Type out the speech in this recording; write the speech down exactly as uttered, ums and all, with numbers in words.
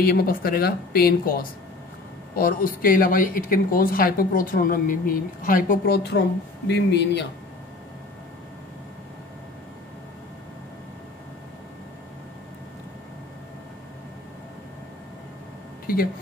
ये हमारे पास करेगा पेन कॉज, और उसके अलावा it can cause hypoprothrombinemia hypoprothrombinemia. ठीक है।